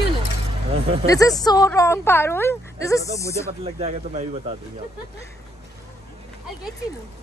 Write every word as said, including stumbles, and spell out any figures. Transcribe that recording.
This is so wrong, Parul. This is. मुझे पता लग जाएगा तो मैं भी बता दूंगी आपको। I'll get you.